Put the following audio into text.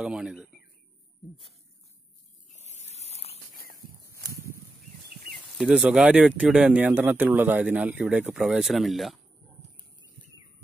ഭാഗമാണിത്. ഇത് സ്വകാര്യ വ്യക്തിയുടെ നിയന്ത്രണത്തിലുള്ളതായതിനാൽ ഇവിടേക്ക് പ്രവേശനമില്ല.